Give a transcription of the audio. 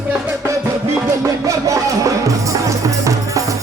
دھکے پھردی دل کردا۔